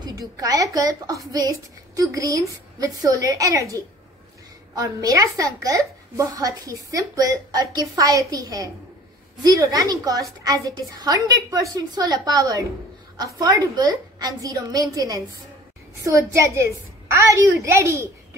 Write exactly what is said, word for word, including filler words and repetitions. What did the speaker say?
To do Kayakalp of waste to greens with solar energy. और मेरा संकल्प बहुत ही सिंपल और किफायती है। Zero running cost as it is hundred percent solar powered, affordable and zero maintenance. So judges, are you ready?